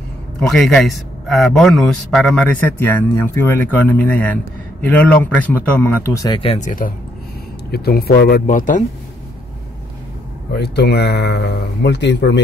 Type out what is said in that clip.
Okay guys, bonus para ma-reset yan, yung fuel economy na yan, ilo-long press mo to mga 2 seconds ito. Itong forward button o itong multi-information.